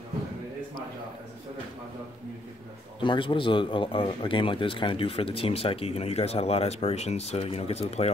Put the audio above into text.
And it's my job as a center. It's my job to communicate the best. Demarcus, what does a game like this kind of do for the team psyche? You know, you guys had a lot of aspirations to, get to the playoffs.